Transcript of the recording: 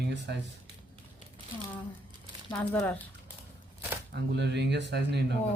রিংয়ের সাইজ। মাছ ধরার। আঙ্গুলের রিংয়ের সাইজ নির্ণয়।